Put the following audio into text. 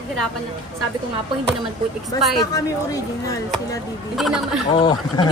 Hirapan na. Sabi ko nga po, hindi naman po expired. Basta kami original, sila DVD. Hindi naman. Oh.